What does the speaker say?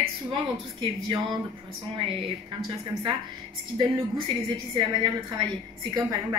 Souvent dans tout ce qui est viande, poisson et plein de choses comme ça, ce qui donne le goût, c'est les épices et la manière de travailler. C'est comme par exemple